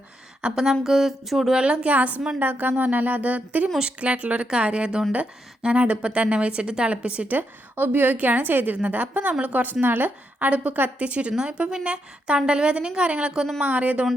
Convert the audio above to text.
അപ്പോൾ നമുക്ക് ചൂടുവെള്ളം ഗ്യാസും ഉണ്ടാക്കുകയെന്ന് പറഞ്ഞാൽ അത് ഇത്തിരി മുഷ്കിലായിട്ടുള്ളൊരു കാര്യമായതുകൊണ്ട് ഞാൻ അടുപ്പത്ത് തന്നെ വെച്ചിട്ട് തിളപ്പിച്ചിട്ട് ഉപയോഗിക്കുകയാണ് ചെയ്തിരുന്നത്. അപ്പോൾ നമ്മൾ കുറച്ച് നാൾ അടുപ്പ് കത്തിച്ചിരുന്നു. ഇപ്പോൾ പിന്നെ തണ്ടൽ വേദനയും കാര്യങ്ങളൊക്കെ ഒന്ന് മാറിയതുകൊണ്ട്.